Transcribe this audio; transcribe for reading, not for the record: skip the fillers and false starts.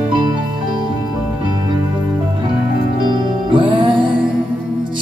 When